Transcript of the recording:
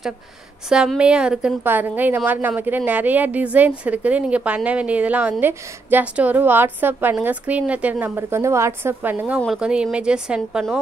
செம்மையாக இருக்குன்னு பாருங்கள். இந்த மாதிரி நம்மக்கிட்ட நிறையா டிசைன்ஸ் இருக்குது. நீங்கள் பண்ண வேண்டியதெல்லாம் வந்து ஜஸ்ட் ஒரு வாட்ஸ்அப் பண்ணுங்கள். ஸ்க்ரீனில் தெரியுற நம்பருக்கு வந்து வாட்ஸ்அப் பண்ணுங்கள். உங்களுக்கு வந்து இமேஜஸ் சென்ட் பண்ணுவோம்.